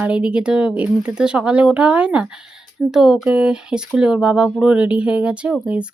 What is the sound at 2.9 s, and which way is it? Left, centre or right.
Speech, centre.